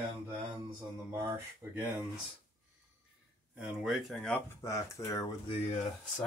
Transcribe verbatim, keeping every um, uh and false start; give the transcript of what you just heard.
Ends and the marsh begins. And waking up back there with the uh,